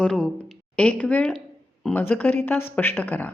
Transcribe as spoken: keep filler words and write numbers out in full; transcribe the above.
स्वरूप एक वेळ मजकरिता स्पष्ट करा.